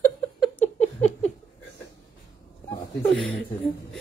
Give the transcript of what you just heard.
عطيتي المثل.